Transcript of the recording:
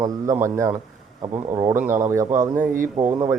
നല്ല മഞ്ഞാണ്. അപ്പം റോഡും കാണാൻ വയ്യ. അപ്പോൾ അതിന് ഈ പോകുന്ന വഴി.